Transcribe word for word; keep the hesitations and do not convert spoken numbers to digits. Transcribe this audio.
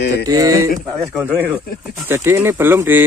Jadi Pak Wes gondrong itu. Jadi ini belum di.